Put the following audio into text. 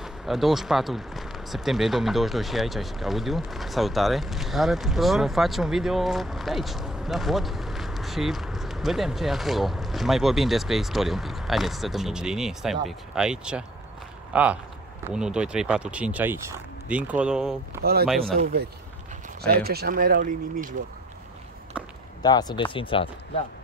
24 septembrie 2022 și aici și Claudiu, salutare! Salutare tuturor! Și vom face un video de aici, da pod, și vedem ce e acolo și mai vorbim despre istorie un pic. Haideți să dăm 5 linii, stai un pic. Aici, A, 1, 2, 3, 4, 5 aici. Dincolo mai una. Ăla e traseul vechi. Și aici așa mai erau linii în mijloc. Da, sunt desfințat. Da.